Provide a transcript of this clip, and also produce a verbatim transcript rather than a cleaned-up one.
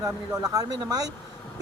Namin ni Lola Carmen na may